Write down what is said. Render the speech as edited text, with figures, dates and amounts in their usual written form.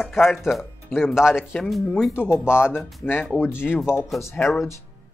Carta lendária que é muito roubada, né? OG Valka's Herald.